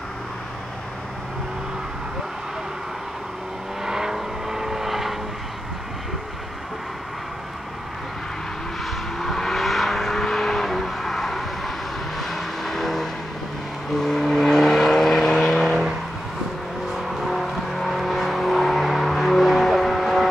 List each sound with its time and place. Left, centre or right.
3.8 s vehicle: centre
9.2 s vehicle: centre
15.6 s vehicle: centre
16.9 s vehicle: centre